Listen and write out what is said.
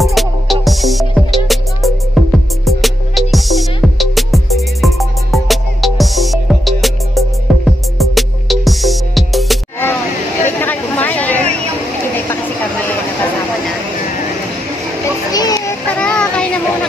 Wait na kayo kumain. Hintay pa kasi kami nakasama namin. Let's eat! Tara, kain na muna.